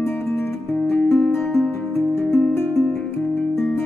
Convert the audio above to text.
(no speech)